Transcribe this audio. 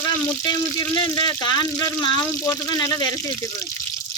முட்டையும் ஊற்றிருந்தேன், இந்த கார்ன்ஃப்ளவர் மாவும் போட்டு தான் நல்லா விரசி வச்சுருந்தேன்.